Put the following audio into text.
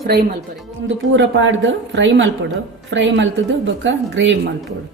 Fry ಮಲ್ಪರೆ. ಒಂದು ಪೂರ ಪಾಡ್ದು ಫ್ರೈ ಮಲ್ಪೊಡು. ಫ್ರೈ ಮಲ್ತದು ಬೊಕ್ಕ ಗ್ರೇವಿ ಮಲ್ಪೊಡು.